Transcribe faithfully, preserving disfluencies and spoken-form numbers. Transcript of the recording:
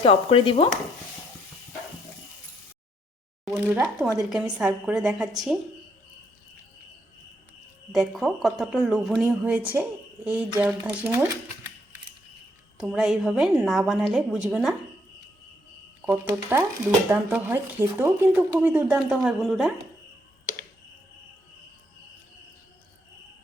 Of করে দিব। বন্ধুরা, তোমাদেরকে আমি সার্ভ করে দেখাচ্ছি। দেখো কতটা লোভনীয় হয়েছে এই জর্দা সিমুই। তোমরা এইভাবে না বানালে বুঝবে না কতটা দুর্দান্ত হয়, খেতেও কিন্তু খুবই দুর্দান্ত হয় বন্ধুরা।